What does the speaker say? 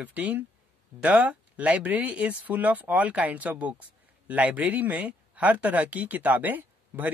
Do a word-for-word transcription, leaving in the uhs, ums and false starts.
Fifteen, the library is full of all kinds of books. Library में हर तरह की किताबें भरी।